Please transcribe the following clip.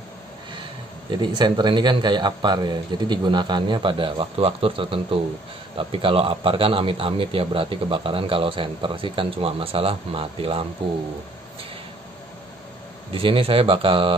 Jadi senter ini kan kayak apar ya, jadi digunakannya pada waktu-waktu tertentu. Tapi kalau apar kan amit-amit ya, berarti kebakaran. Kalau senter sih kan cuma masalah mati lampu. Di sini saya bakal